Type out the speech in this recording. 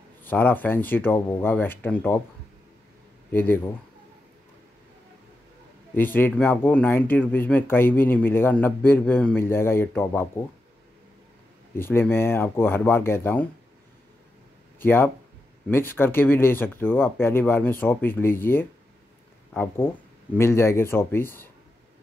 सारा fancy top होगा, western top. ये देखो, इस रेट में आपको 90 रुपीज़ में कहीं भी नहीं मिलेगा, 90 रुपये में मिल जाएगा ये टॉप आपको। इसलिए मैं आपको हर बार कहता हूँ कि आप मिक्स करके भी ले सकते हो। आप पहली बार में 100 पीस लीजिए, आपको मिल जाएंगे 100 पीस।